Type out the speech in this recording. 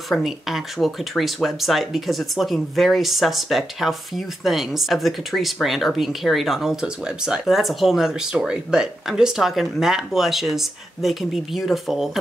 From the actual Catrice website, because it's looking very suspect how few things of the Catrice brand are being carried on Ulta's website. But that's a whole nother story. But I'm just talking matte blushes. They can be beautiful.